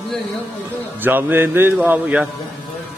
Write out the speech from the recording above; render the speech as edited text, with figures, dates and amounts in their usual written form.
Canlı yayın değil mi abi, gel.